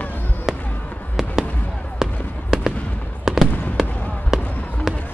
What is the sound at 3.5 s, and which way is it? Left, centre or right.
Fireworks, left.